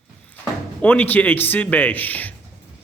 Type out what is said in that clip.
12 eksi 5.